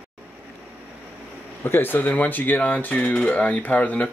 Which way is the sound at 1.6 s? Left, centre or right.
Left.